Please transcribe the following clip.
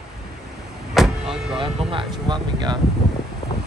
Rồi, cửa em đóng lại cho bác mình.